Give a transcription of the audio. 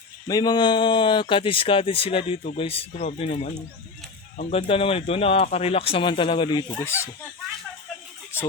May mga cottage-cottage sila dito, guys. Grabe naman. Ang ganda naman ito. Nakaka-relax naman talaga dito, guys. So,